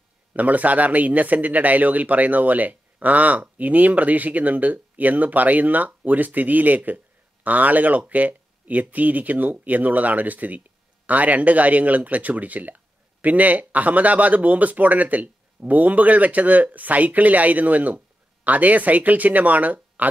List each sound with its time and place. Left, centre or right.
0.3 s speech: right